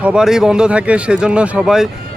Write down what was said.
সবারই বন্ধ থাকে, সেজন্য সবাই